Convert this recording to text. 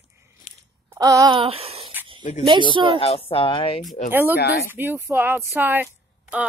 Look, it's beautiful outside. And look this beautiful outside.